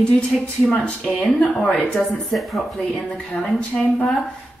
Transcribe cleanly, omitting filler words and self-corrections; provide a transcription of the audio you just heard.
You do take too much in or it doesn't sit properly in the curling chamber,